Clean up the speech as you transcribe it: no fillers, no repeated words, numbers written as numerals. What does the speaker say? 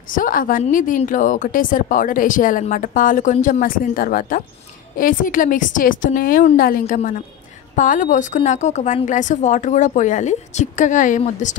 So అవన్నీ దీంట్లో ఒకటేసారి పౌడర్ వేసేయాలన్నమాట. పాలు కొంచెం మసిలిన తర్వాత వేసి ఇట్లా మిక్స్ చేస్తూనే ఉండాలి. ఇంకా మనం పాలు పోసుకున్నాక ఒక 1 glass of water కూడా పోయాలి. చిక్కగా ఏమొద్దు.